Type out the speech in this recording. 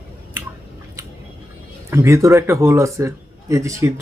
ভিতরে একটা হোল আছে, এই যে ছিদ্র।